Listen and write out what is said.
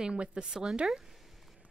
Same with the cylinder.